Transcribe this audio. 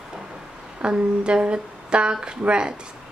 And the dark red.